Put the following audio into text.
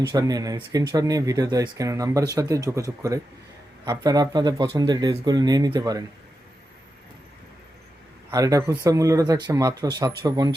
Screenshot নিয়ে নেন। Screenshot নিয়ে ভিডিও দেওয়া স্ক্রিনের নাম্বারের সাথে যোগাযোগ করে আপনারা আপনাদের পছন্দের ড্রেসগুলো নিয়ে নিতে পারেন। আর এটা খুচরা মূল্যটা থাকছে মাত্র 750।